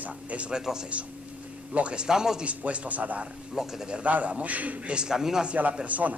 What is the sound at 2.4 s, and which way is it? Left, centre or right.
Speech, right.